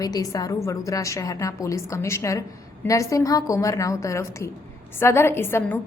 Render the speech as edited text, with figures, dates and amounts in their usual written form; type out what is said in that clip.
તે સારું વડોદરા શહેરના પોલીસ કમિશનર નરસિમ્હા કોમરનાઓ તરફથી સદર ઇસમનું.